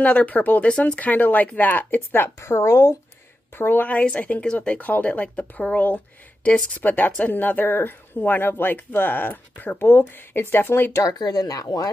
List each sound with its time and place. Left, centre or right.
0.0 s a woman's voice: centre
2.4 s speech: left
3.5 s a woman's voice: left
10.9 s speech: left